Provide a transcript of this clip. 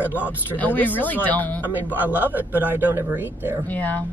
Red Lobster, though. No, we really don't. I mean, I love it, but I don't ever eat there. Yeah.